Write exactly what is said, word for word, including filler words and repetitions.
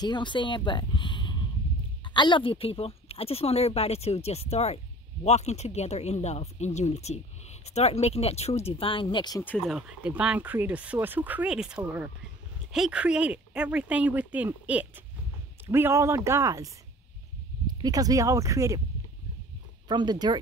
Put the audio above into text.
You know what I'm saying? But I love you people. I just want everybody to just start walking together in love and unity. Start making that true divine connection to the divine creator source who created this whole earth. He created everything within it. We all are gods because we all were created from the dirt.